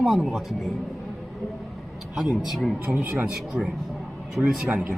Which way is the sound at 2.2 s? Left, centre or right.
Centre.